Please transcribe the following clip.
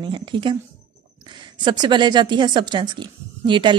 है, ठीक है। सबसे पहले जाती है सब्सटेंस की। ये।